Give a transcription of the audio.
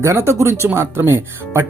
ఘనత గురించి మాత్రమే.